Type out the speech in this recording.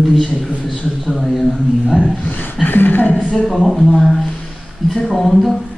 Dice il professor Zoia, non io, ma il secondo.